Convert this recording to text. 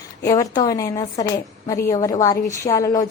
ఎవరితోనైనా సరే మరి వారి విషయాలలో.